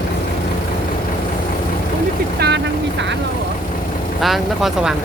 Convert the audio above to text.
ตรงนี้ติดตาทางอีสานเราเหรอ ทางนครสวรรค์